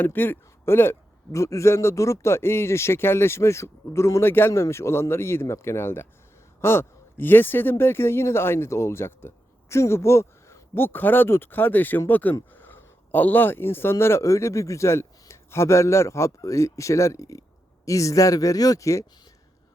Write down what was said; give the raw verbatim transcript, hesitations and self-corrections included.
Bir öyle üzerinde durup da iyice şekerleşme durumuna gelmemiş olanları yedim hep genelde. Ha, yeseydim belki de yine de aynı da olacaktı. Çünkü bu bu karadut kardeşim, bakın Allah insanlara öyle bir güzel haberler, şeyler, izler veriyor ki.